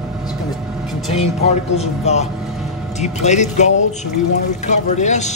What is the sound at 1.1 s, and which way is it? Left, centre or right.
Speech, left.